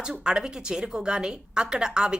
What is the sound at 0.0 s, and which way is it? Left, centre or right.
A woman's voice, centre.